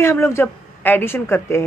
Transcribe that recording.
हम लोग जब एडिशन करते हैं।